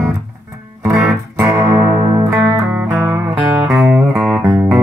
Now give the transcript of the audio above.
(no speech)